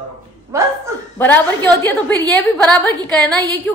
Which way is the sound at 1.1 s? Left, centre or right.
Centre.